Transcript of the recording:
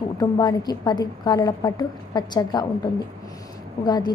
కుటుంబానికి 10 కాలాల పాటు పచ్చగా ఉంటుంది. ఉగాది.